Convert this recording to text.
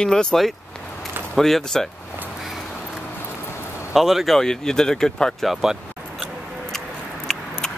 Minutes late. What do you have to say? I'll let it go. You did a good park job, bud.